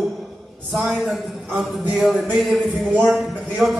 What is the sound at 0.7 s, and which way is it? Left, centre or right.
A man's voice, centre.